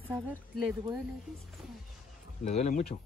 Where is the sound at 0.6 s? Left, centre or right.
Centre.